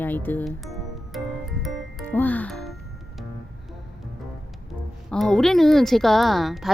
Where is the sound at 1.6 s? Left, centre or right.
Centre.